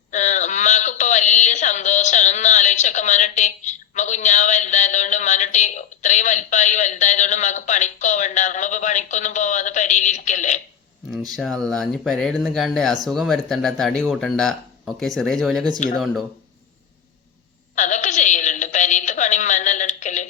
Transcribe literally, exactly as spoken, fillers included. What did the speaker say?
ഉമ്മാക്കിപ്പൊ വലിയ സന്തോഷാണ്. ഒന്ന് ആലോചിച്ചൊക്കെ ഉമ്മാനുട്ടി, ഉമ്മ കുഞ്ഞാവ് വലുതായതുകൊണ്ട് ഉമ്മാനുട്ടി ഇത്രയും വലിപ്പായി വലുതായതുകൊണ്ട് ഉമ്മാക്ക് പണിക്കോവണ്ട. ഉമ്മ ഇപ്പൊ പണിക്കൊന്നും പോവാതെ പെരയിലിരിക്കല്ലേ. ഇൻഷാ അല്ലാ. ഇനി പെരയിടുന്ന് കണ്ടേ അസുഖം വരുത്തണ്ട, തടി കൂട്ടണ്ട, ഒക്കെ ചെറിയ ജോലിയൊക്കെ ചെയ്തോണ്ടോ. അതൊക്കെ ചെയ്യലുണ്ട്. പെരീത്തെ പണി ഉമ്മന്നല്ലേ എടുക്കല്.